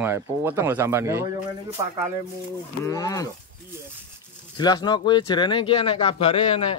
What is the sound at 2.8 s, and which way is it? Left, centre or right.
Speech, centre.